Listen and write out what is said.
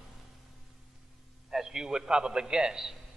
As you would probably guess.